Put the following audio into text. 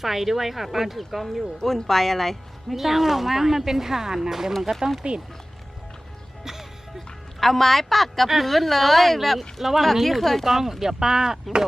ไฟด้วยค่ะ ป้าถือกล้องอยู่ อุ่นไฟอะไร ไม่ต้องหรอกมั้งมันเป็นถ่านนะเดี๋ยวมันก็ต้องติด เอาไม้ปักกับพื้นเลยแบบ ระหว่างนี้หนู แบบที่เคย ถือกล้องเดี๋ยวป้าเดี๋ยว